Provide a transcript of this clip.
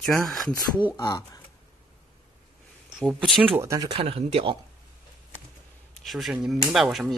居然很粗啊！我不清楚，但是看着很屌，是不是？你们明白我什么意思？